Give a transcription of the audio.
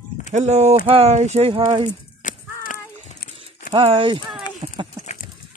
Hello, hi, say hi. Hi. Hi. Hi.